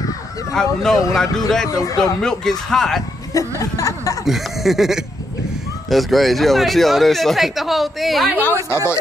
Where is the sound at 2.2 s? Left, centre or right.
Centre.